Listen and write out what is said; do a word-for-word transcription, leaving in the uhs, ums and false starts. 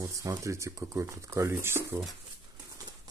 Вот смотрите, какое тут количество.